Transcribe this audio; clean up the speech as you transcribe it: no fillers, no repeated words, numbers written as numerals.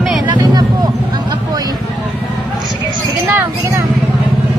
Laki na po ang apoy. Sige na, sige na.